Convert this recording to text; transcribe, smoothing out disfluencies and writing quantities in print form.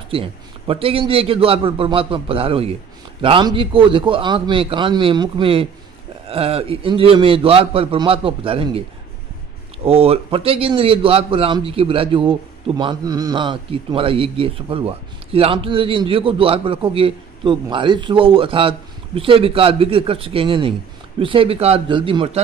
हैं। प्रत्येक इंद्रिय के द्वार पर परमात्मा पधारेंगे। राम जी को देखो, आंख में, कान में, मुख में, इंद्रियों में द्वार पर परमात्मा पधारेंगे। और प्रत्येक इंद्रिय द्वार पर राम जी के विराज हो तो मानना कि तुम्हारा यज्ञ सफल हुआ। श्री रामचंद्र जी इंद्रियों को द्वार पर रखोगे तो हमारे स्वभाव अर्थात विषय विकार विग्रह कर सकेंगे नहीं। विषय विकार जल्दी मरता।